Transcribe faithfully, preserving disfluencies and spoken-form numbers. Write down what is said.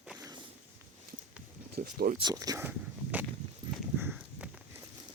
Це сто відсотків.